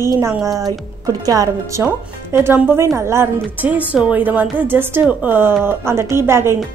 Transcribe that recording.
நாங்கள் குடிக்க ஆரம்பித்தோம். இது ரொம்பவே நல்லா இருந்துச்சு. ஸோ இதை வந்து ஜஸ்ட்டு அந்த டீ பேக்கை